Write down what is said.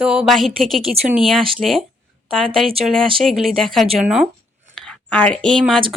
তো বাহির থেকে কিছু নিয়ে আসলে তাড়াতাড়ি চলে আসে এগুলি দেখার জন্য। আর এই মাছগুলো।